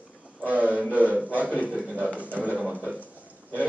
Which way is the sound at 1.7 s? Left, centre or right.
Centre.